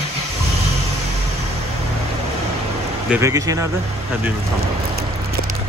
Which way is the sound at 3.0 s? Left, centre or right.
Centre.